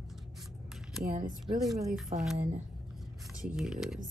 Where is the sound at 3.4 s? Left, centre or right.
Centre.